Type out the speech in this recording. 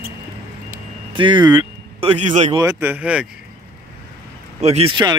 Dude, look, he's like, what the heck? Look, he's trying to